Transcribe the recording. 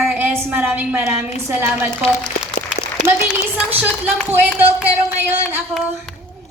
Maraming maraming salamat po. Mabilis ang shoot lang po ito, pero ngayon ako,